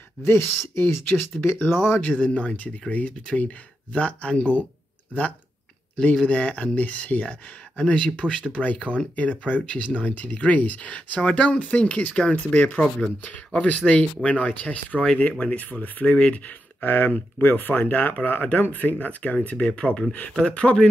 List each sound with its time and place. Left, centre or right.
0.2 s speech: left
2.0 s speech: left
6.2 s speech: left
16.8 s speech: left